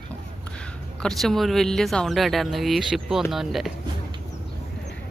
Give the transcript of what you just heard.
കുറച്ച് മുമ്പ് ഒരു വലിയ സൗണ്ട് കേട്ടായിരുന്നു ഈ ഷിപ്പ് വന്നവന്റെ.